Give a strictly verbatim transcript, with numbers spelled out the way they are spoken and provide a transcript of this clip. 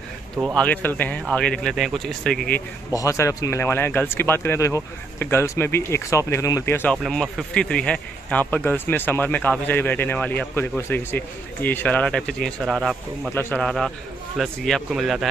तो आगे चलते हैं, आगे देख लेते हैं कुछ इस तरीके की बहुत सारे ऑप्शन मिलने वाले हैं। गर्ल्स की बात करें तो देखो तो गर्ल्स में भी एक शॉप देखने को मिलती है, shop number fifty three है। यहाँ पर गर्ल्स में समर में काफ़ी सारी वैरायटी आने वाली है आपको। देखो इस तरीके से ये शरारा टाइप से चाहिए, शरारा आपको मतलब शरारा प्लस ये आपको मिल जाता है।